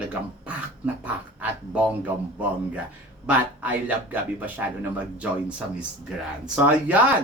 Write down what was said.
Talagang pak na pak at bonggang-bongga. But I love Gabby Basiano na mag-join sa Miss Grand. So, ayan!